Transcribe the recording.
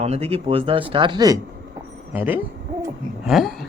মনে দেখি পোজ দেওয়া স্টার্ট রে। হ্যাঁ রে, হ্যাঁ।